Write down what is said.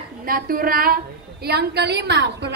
Natural. Yang kelima,